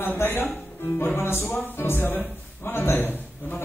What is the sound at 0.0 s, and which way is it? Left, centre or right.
Speech, left.